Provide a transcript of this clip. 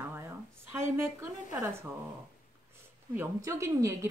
나와요. 삶의 끈을 따라서 좀 영적인 얘기.